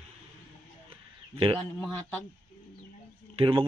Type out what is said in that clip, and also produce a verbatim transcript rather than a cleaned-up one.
Pero- Pero mo hatag. Pero mag.